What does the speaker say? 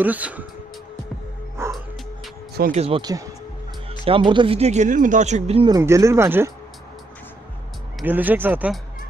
Son kez bakayım. Yani burada video gelir mi daha çok bilmiyorum. Gelir bence. Gelecek zaten.